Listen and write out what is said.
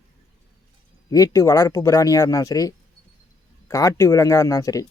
வீட்டு வளர்ப்பு பிராணியாக இருந்தாலும் சரி, காட்டு விலங்காக இருந்தாலும் சரி.